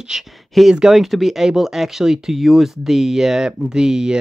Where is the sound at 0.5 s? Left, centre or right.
Centre.